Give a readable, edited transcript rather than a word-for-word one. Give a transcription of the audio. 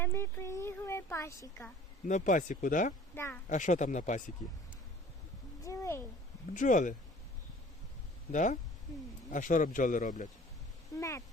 Ми приїхали пасіка. На пасіку, да? Да. А що там на пасіки? Диви. Бджоли. Да? А що бджоли роблять? Мед.